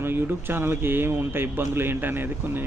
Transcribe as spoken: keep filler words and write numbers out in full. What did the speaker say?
YouTube ఛానల్కి ఏమి ఉంటాయి ఇబ్బందులు ఏంటి అనేది కొన్ని.